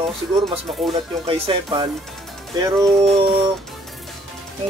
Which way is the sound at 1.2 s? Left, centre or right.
Centre.